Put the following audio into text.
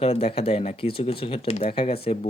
দেখা দেয় না। কিছু কিছু ক্ষেত্রে দেখা গেছে।